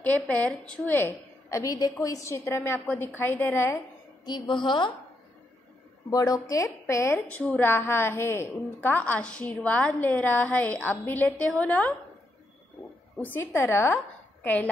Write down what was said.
के पैर छुए। अभी देखो, इस चित्र में आपको दिखाई दे रहा है कि वह बड़ों के पैर छू रहा है, उनका आशीर्वाद ले रहा है। आप भी लेते हो ना? उसी तरह।